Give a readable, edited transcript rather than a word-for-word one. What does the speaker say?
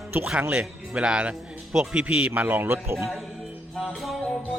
ทุกครั้งเลย เวลาพวกพี่ๆมาลองรถผม